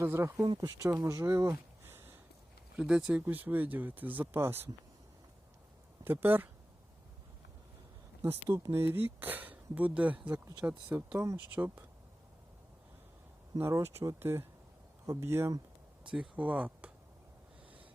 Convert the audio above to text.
Розрахунку, що, можливо, прийдеться якусь виділити з запасом. Тепер наступний рік буде заключатися в тому, щоб нарощувати об'єм цих лап.